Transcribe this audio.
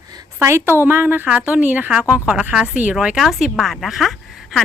ไซส์โตมากนะคะ ต้นนี้นะคะกวางขอราคา 490 บาทนะคะ